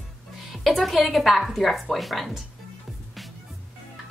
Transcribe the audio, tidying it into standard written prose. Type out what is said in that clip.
It's okay to get back with your ex-boyfriend.